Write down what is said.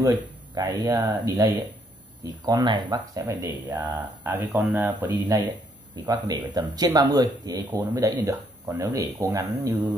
Cái delay ấy thì con này bác sẽ phải để cái con pre delay ấy thì bác để tầm trên 30 thì echo nó mới đẩy lên được. Còn nếu để echo ngắn như.